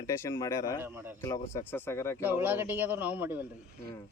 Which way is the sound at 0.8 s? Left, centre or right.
Centre.